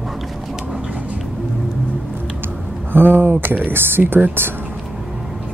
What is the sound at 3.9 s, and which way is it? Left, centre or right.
Speech, right.